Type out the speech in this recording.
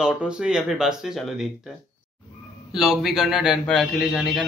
Auto से या फिर बस से, चलो देखते हैं। लॉक भी करना डन, पर अकेले जाने का।